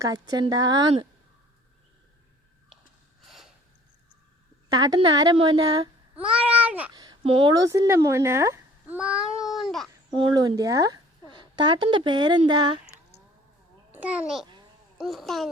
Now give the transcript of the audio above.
കച്ചണ്ടാന്ന്. താട്ടൻ ആരാ മോനാ? മോളൂസിന്റെ മോനാ? മോളൂന്റെയാ? താട്ടന്റെ പേരെന്താ?